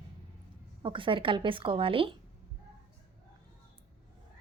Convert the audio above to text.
ఒకసారి కలిపేసుకోవాలి.